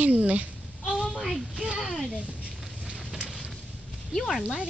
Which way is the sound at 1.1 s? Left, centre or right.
Centre.